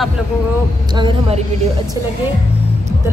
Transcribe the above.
आप लोगों को अगर हमारी वीडियो अच्छी लगे तो।